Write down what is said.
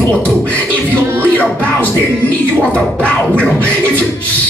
Going through. If your leader bows their knee, you ought to bow with them. If you